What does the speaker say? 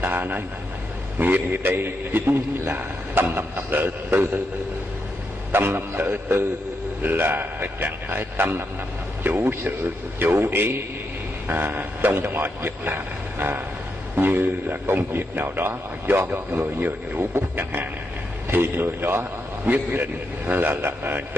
Ta nói nghiệp đây chính là tâm sở tư. Tâm sở tư là cái trạng thái tâm chủ sự, chủ ý trong mọi việc làm, như là công việc nào đó do một người như chủ bút chẳng hạn, thì người đó nhất định là.